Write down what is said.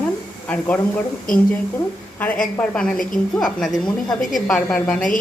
আর গরম গরম এনজয় করুন। আর একবার বানালে কিন্তু আপনাদের মনে হবে যে বারবার বানাই।